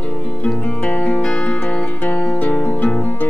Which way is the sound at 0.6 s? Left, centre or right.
Left.